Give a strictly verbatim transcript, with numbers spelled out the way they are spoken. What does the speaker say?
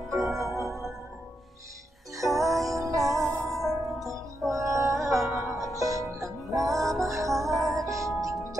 Tayo lang dalawa, nagmamahal.